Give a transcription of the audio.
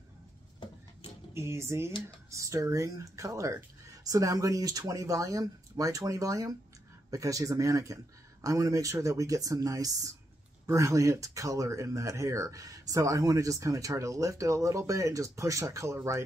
Easy stirring color. So now I'm going to use 20 volume. Why 20 volume? Because she's a mannequin. I want to make sure that we get some nice, brilliant color in that hair. So I want to just kind of try to lift it a little bit and just push that color right